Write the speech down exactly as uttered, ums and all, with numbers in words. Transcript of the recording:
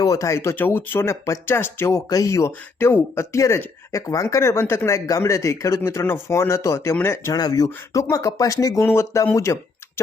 થાય તો ચૌદસો ને પચાસ જેવો કહ્યો તેવું અત્યારે જ એક વાંકાનેર પંથકના એક ગામડેથી ખેડૂત મિત્રનો ફોન હતો, તેમણે જણાવ્યું. ટૂંકમાં કપાસની ગુણવત્તા મુજબ.